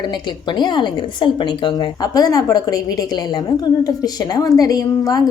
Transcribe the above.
உடனே கிளிக் பண்ணி ஆளுங்கிறது செல் பண்ணிக்கோங்க. அப்பதான் நான் போடக்கூடிய வீடியோக்கள் எல்லாமே உங்களுக்கு நோட்டிஃபிகேஷனாக வந்தடையும். வாங்க.